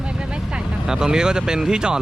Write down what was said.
ไม่จ่ายตังค์ ครับตรงนี้ก็จะเป็นที่จอด